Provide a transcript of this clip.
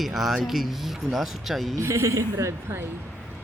아, 이게 2구나, 숫자 2. 120.